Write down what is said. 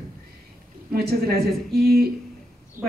Muchas gracias. Y